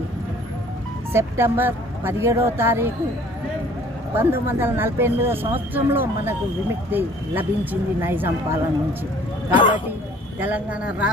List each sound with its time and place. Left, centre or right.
1.1 s speech: centre
4.1 s speech: centre
9.5 s speech: left
10.4 s speech: centre